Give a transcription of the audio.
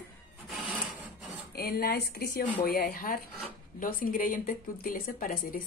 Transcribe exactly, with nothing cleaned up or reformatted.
En la descripción voy a dejar los ingredientes que utilicé para hacer